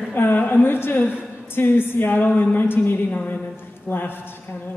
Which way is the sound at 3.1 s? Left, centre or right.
Left.